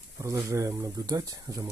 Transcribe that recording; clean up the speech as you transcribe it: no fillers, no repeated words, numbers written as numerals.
Продолжаем наблюдать за.